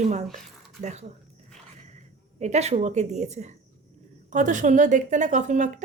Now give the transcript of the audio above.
মাগ দেখো, এটা শুভকে দিয়েছে। কত সুন্দর দেখতে না কফি মাগটা।